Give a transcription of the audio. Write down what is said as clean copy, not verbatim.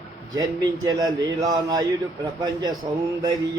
జన్మించిన లీలానాయుడు ప్రపంచ సౌందర్య.